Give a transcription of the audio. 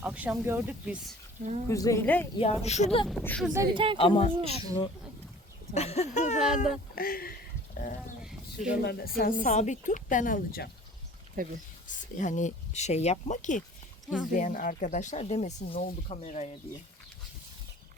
Akşam gördük biz Kuzey'le yarın. Şurada bir tane Ama kırmızı var. şunu Pardon. Şuralarda sen sabit tut, ben alacağım. Tabii. Yani şey yapma ki izleyen arkadaşlar demesin ne oldu kameraya diye.